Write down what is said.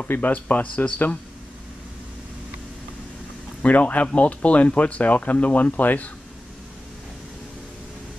Profibus bus system. We don't have multiple inputs, they all come to one place.